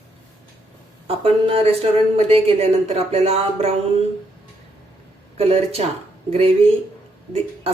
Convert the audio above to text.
आपण रेस्टॉरंटमध्ये गेल्यानंतर आपल्याला ब्राऊन कलरच्या ग्रेव्ही.